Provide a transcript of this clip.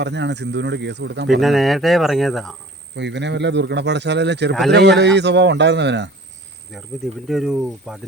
പറഞ്ഞാണ് സിന്ധുവിനോട് കേസ് കൊടുക്കാൻ. പിന്നെ നേരത്തെ പറഞ്ഞതാ. അപ്പൊ ഇവനെ വല്ല ദുർഗുണ പാഠശാലയിലെ ചെറുപ്പത്തിലെ പോലെ ഈ സ്വഭാവം ഉണ്ടായിരുന്നവനാ. ചെറുപ്പത്തിൽ ഇവന്റെ ഒരു